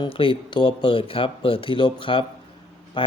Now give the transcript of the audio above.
งกฤษตัวเปิดครับ เปิดที่ลบครับ